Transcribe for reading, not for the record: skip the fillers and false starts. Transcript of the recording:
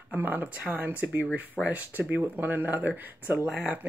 amount of time to be refreshed, to be with one another, to laugh.